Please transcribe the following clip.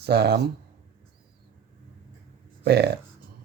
3 8